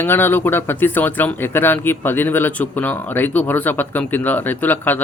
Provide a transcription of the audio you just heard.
తెలంగాణలో కూడా ప్రతి సంవత్సరం ఎకరానికి 15,000 చొప్పున రైతు భరోసా పథకం కింద రైతుల ఖాతా.